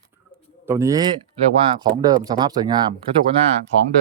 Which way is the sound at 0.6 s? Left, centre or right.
Centre.